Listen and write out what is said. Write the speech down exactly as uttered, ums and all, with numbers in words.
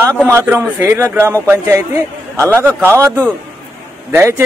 నాకు మాత్రం శేర్ల గ్రామ పంచాయతీ అలాగా కావద్దు, దయచేసి.